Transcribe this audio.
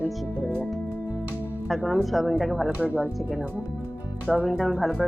সিদ্ধ হয়ে গেছে। এখন আমি সয়াবিনটাকে ভালো করে জল ছেঁকে নেব। সয়াবিনটা আমি ভালো করে।